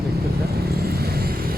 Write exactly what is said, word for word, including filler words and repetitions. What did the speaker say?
দেখতেছেন।